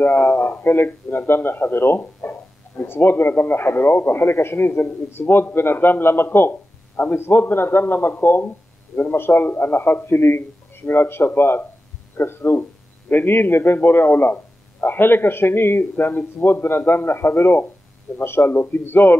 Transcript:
החלק בין אדם לחברו, מצוות בין אדם לחברו, והחלק השני זה מצוות בין אדם למקום. המצוות בין אדם למקום זה למשל הנחת תפילין, שמירת שבת, כשרות, ביני לבין בורא עולם. החלק השני זה המצוות בין אדם לחברו, למשל לא תגזול.